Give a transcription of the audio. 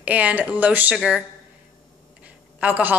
And low sugar alcohol.